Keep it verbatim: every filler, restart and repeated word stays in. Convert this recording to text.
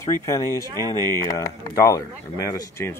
Three pennies and a uh, dollar. A Madison James.